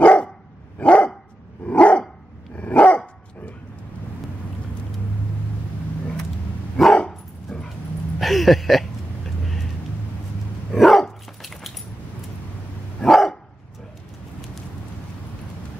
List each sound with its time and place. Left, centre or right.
0.0 s dog: centre
7.0 s dog: centre
8.2 s a sound: centre
10.7 s dog: centre
13.0 s dog: centre